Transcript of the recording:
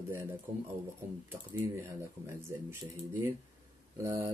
لكم أو بقوم بتقديمها لكم أعزائي المشاهدين.